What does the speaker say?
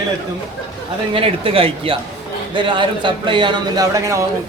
എത്തും. അതിങ്ങനെ എടുത്ത് കഴിക്കുക. ഇതിൽ ആരും സപ്ലൈ ചെയ്യാനൊന്നുമില്ല. അവിടെ ഇങ്ങനെ.